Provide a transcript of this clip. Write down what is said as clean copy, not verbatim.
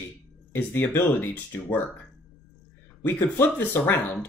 Is the ability to do work. We could flip this around.